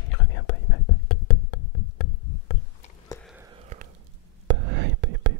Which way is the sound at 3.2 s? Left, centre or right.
Centre.